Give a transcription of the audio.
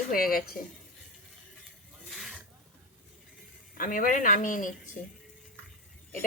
হয়ে গেছে, আমি এবারে নামিয়ে নিচ্ছি। এটা।